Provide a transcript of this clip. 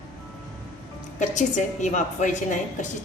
कच्चीच आहे ही, वाफवायची नाही, कशी.